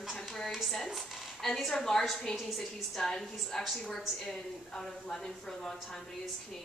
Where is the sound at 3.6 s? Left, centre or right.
Centre.